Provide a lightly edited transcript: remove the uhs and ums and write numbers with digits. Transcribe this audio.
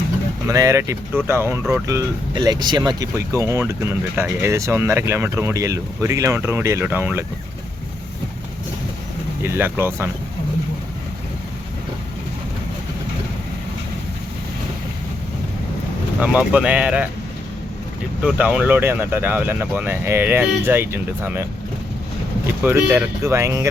നമ്മൾ നേരെ ടിപ്റ്റൂർ ടൗൺ റോട്ടിൽ ലക്ഷ്യമാക്കി പോയിക്കൊണ്ടിരിക്കുന്നുണ്ട് കേട്ടോ. ഏകദേശം 1.5 കിലോമീറ്ററും കൂടിയല്ലോ, 1 കിലോമീറ്ററും കൂടിയല്ലോ ടൗണിലേക്ക്. ഇല്ല, ക്ലോസ് ആണ്. നമ്മ നേരെ ടിപ്റ്റൂർ ടൗണിലൂടെ കേട്ടോ രാവിലെ തന്നെ പോകുന്നത്. 7:05 ആയിട്ടുണ്ട് സമയം. ഇപ്പോൾ ഒരു തിരക്ക്, ഭയങ്കര.